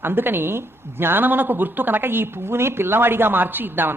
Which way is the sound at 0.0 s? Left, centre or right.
Right.